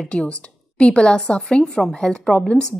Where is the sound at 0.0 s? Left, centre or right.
Left.